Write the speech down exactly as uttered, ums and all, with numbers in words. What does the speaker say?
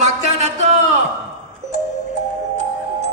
Makan, Datuk.